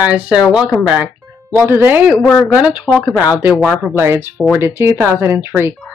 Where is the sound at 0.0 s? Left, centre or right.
Centre.